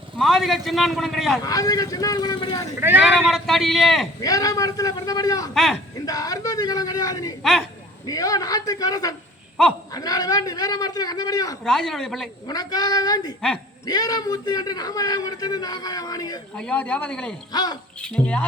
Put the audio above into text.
மாதிக சின்னான் குணம் கிடையாது. மாதிக சின்னான் குணம் கிடையாது. வேற மரத்தடியிலே. வேற மரத்துல பிறந்தபடியா இந்த அருந்ததி குணம் கிடையாது. நீயோ நாட்டுக்கு அரசன். ஓ, அதனால வேண்டி வேற மரத்துல கண்டபடியா ராஜனுடைய பிள்ளை. உனக்காக வேண்டி வீரமூர்த்தி என்று நாமயம் கொடுத்தது நாகாயவாணி. ஐயா தேவதைகளே, நீங்க யார்?